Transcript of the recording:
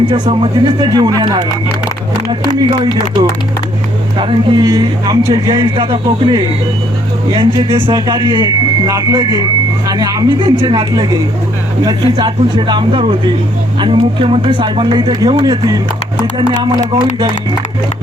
त्यांच्या संमतीनेच ते घेऊन येणार. ते नक्की मी गावी देतो, कारण की आमचे जयेश दादा कोकणे यांचे ते सहकारी आहे, नातलग आहे आणि आम्ही त्यांचे नातलग आहे. नक्कीच अतुल शेठ आमदार होतील आणि मुख्यमंत्री साहेबांना इथे घेऊन येतील, ते त्यांनी आम्हाला गावी द्यावी.